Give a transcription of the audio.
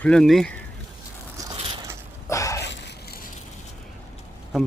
풀렸니?